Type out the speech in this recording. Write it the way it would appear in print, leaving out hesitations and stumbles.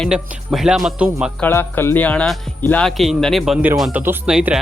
And ಮಹಿಳಾ ಮತ್ತು ಮಕ್ಕಳ ಕಲ್ಯಾಣ ಇಲಾಖೆಯಿಂದನೇ ಬಂದಿರುವಂಥದ್ದು ಸ್ನೇಹಿತರೆ.